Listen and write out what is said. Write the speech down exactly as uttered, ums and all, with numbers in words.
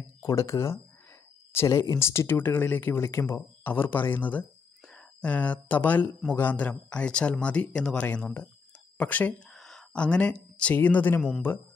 കൊടുക്കുക. ചില ഇൻസ്റ്റിറ്റ്യൂട്ടുകളിലേക്ക് വിളിക്കുമ്പോൾ അവർ പറയുന്നത് തപാൽ മുഖാന്തരം അയച്ചാൽ മതി എന്ന് പറയുന്നുണ്ട്. പക്ഷേ അങ്ങനെ ചെയ്യുന്നതിന് മുമ്പ്.